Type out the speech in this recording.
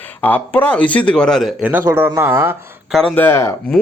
அப்புறம் விஷயத்துக்கு வராரு. என்ன சொல்கிறாருன்னா, கடந்த